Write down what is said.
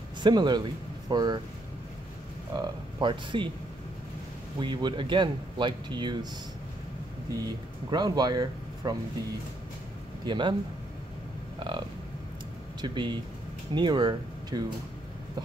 Similarly, for part C, we would again like to use the ground wire from the DMM to be nearer to the